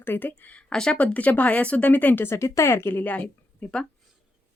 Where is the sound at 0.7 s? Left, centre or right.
Centre.